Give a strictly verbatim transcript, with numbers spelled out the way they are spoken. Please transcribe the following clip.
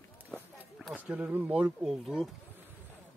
Askerlerimin mağlup olduğu.